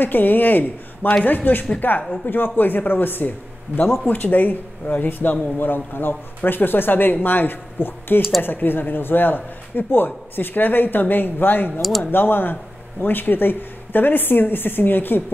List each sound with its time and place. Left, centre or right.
0.0 s speech: left